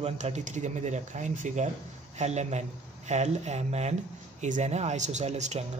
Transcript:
133 हमें दे रखा है, in figure LMN is an isosceles triangle।